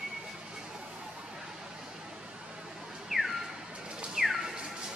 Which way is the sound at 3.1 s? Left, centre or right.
Centre.